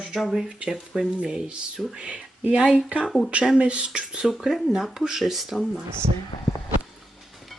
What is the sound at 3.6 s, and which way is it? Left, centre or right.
Speech, right.